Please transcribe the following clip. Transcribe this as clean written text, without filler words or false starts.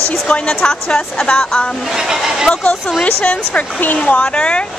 She's going to talk to us about local solutions for clean water.